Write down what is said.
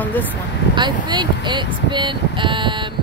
On this one? I think it's been.